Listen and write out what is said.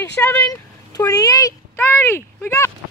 27, 28, 30. We go.